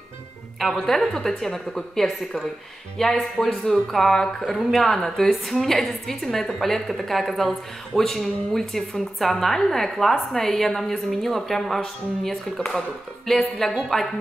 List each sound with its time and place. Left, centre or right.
0.7 s a woman's voice: centre
12.5 s speech: centre